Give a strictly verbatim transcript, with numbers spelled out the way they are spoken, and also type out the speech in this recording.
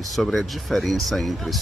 Sobre a diferença entre